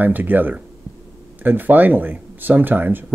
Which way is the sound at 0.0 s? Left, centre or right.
Right.